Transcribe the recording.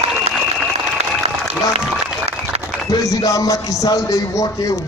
Ndax président Macky Sall day woote.